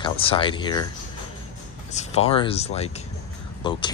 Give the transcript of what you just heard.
Outside here. As far as like location.